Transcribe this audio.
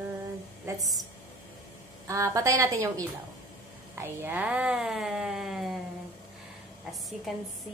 Let's patayin natin yung ilaw. Ayan. As you can see.